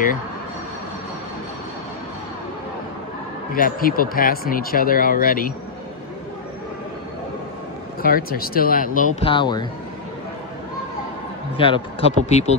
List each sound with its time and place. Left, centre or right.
3.5 s speech: left
8.0 s speech: left; by 9.7 s centre
11.5 s speech: left